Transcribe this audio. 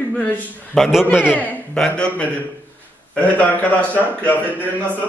Ben dökmedim. Ne? Ben dökmedim. Evet arkadaşlar, kıyafetlerim nasıl?